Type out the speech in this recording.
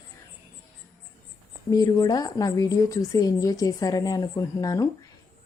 మీరు కూడా నా వీడియో చూసి ఎంజాయ్ చేశారని అనుకుంటున్నాను.